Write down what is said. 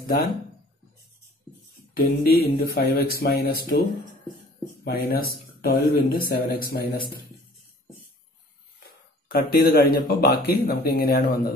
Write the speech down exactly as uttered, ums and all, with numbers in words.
Than twenty into five x minus two minus twelve into seven x minus three. Cut ചെയ്ത് കഴിഞ്ഞപ്പോൾ ബാക്കി നമുക്ക് ഇങ്ങനെയാണ് വന്നത്.